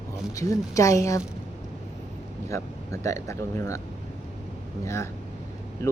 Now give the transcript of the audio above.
หอมชื่นใจครับ นี่ครับ น้าต่ายตักลงพี่น้องละ นี่นะ